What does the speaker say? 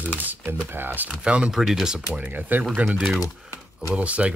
In the past and found them pretty disappointing. I think we're going to do a little segment.